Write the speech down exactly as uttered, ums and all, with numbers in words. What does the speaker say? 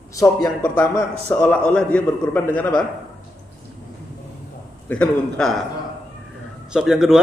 Sop yang pertama seolah-olah dia berkurban dengan apa? Dengan unta. Sop yang kedua?